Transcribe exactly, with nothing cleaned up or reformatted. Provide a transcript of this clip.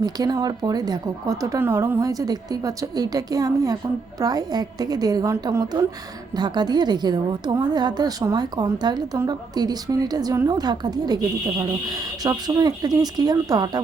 মেখে নেওয়ার পরে দেখো কতটা নরম হয়েছে, দেখতেই পাচ্ছ। এইটাকে আমি এখন প্রায় এক থেকে দেড় ঘন্টা মতন ঢাকা দিয়ে রেখে দেবো। তোমাদের হাতে সময় কম থাকলে তোমরা তিরিশ মিনিটের জন্যও ঢাকা দিয়ে রেখে দিতে পারো। সবসময় একটা জিনিস কী জানো তো, আটা।